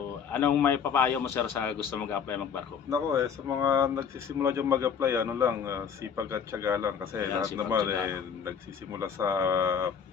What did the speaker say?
Anong may papayo mo, sir, sa gusto mag-apply magbarko? Nako eh, sa mga nagsisimula dyan mag-apply, ano lang, sipag at tiyaga lang kasi lahat Ayan, sipag, naman tiyaga. eh, nagsisimula sa